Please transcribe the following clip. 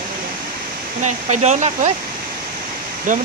ไหนไปเดินลักเลย เดิน